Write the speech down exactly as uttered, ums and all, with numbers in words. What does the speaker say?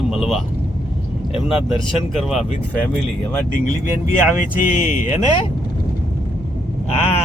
મળવા, એમના દર્શન કરવા વિથ ફેમિલી. એમાં ઢીંગલી બેન બી આવે છે, હેને? હા.